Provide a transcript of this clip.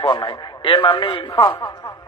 নাই। এ নানি। হ্যাঁ।